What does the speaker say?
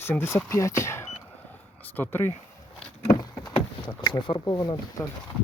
75, 103. Також не фарбована деталь.